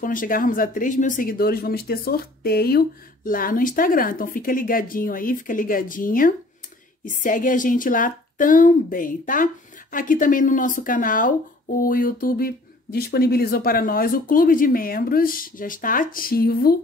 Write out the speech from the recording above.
Quando chegarmos a 3 mil seguidores, vamos ter sorteio lá no Instagram. Então, fica ligadinho aí, fica ligadinha e segue a gente lá também, tá? Aqui também no nosso canal, o YouTube disponibilizou para nós o clube de membros, já está ativo.